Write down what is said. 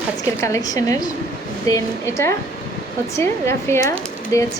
আজকের কালেকশনের। দেন এটা হচ্ছে রাফিয়া দিয়েছে।